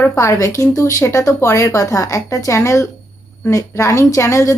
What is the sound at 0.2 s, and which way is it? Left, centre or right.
Speech, left.